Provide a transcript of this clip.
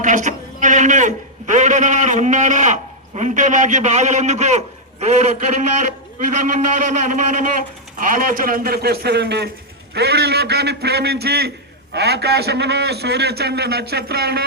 కష్టం దేవుడైన వాడు ఉన్నాడా? ఉంటే మాకు ఈ బాధలు ఎందుకు? దేవుడు ఎక్కడున్నాడు, ఏ విధంగా ఉన్నాడు అన్న అనుమానము, ఆలోచన అందరికి వస్తుందండి. దేవుడి లోకాన్ని ప్రేమించి ఆకాశమును, సూర్యచంద్ర నక్షత్రాలను.